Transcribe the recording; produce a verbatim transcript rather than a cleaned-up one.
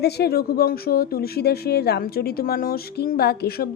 কালিদাসের রঘুবংশ, তুলসীদাসের রামচরিতমানস কিংবা কেশব।